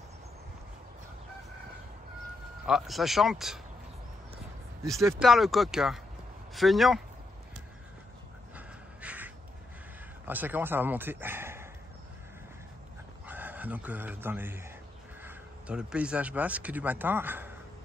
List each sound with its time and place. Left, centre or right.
2.6 s speech: centre
5.0 s speech: centre
8.5 s pant: centre
10.2 s speech: centre
13.3 s speech: centre